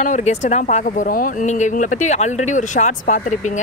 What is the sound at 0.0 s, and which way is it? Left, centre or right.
Speech, left.